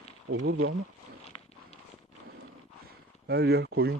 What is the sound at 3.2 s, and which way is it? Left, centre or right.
Speech, right.